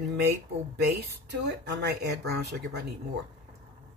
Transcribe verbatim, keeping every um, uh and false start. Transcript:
Maple base to it. I might add brown sugar if I need more.